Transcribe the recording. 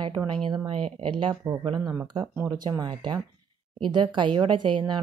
ഉണങ്ങിയതുമായ എല്ലാ പൂക്കളും നമുക്ക് മുറിച്ച് മാറ്റാം. ഇത് കൈയോടെ ചെയ്യുന്ന.